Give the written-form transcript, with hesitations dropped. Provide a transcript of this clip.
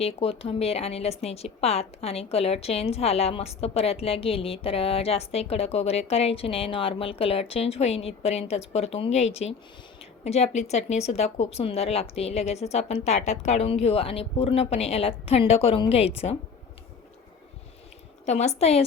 कोथिंबीर आणि लसणीची पात आणि कलर चेंज झाला, मस्त परतल्या गेली. तर जास्त कडक वगैरे करायची नाही, normal colour change होईल इथपर्यंतच परतून घ्यायची. म्हणजे आपली चटणीसुद्धा खूप सुंदर लागते. लगेचच आपण ताटात काढून घेऊ आणि पूर्णपणे याला थंड करून घ्यायचं. तर मस्त हे.